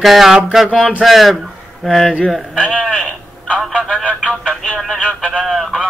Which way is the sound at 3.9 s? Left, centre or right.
Right.